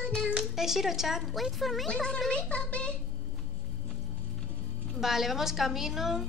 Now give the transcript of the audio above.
Es Shiro-chan. Wait for me, papi. Vale, vamos camino.